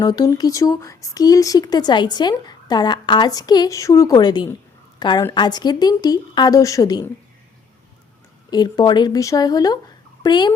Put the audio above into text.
নতুন কিছু স্কিল শিখতে চাইছেন, তারা আজকে শুরু করে দিন, কারণ আজকের দিনটি আদর্শ দিন। এর পরের বিষয় হলো প্রেম।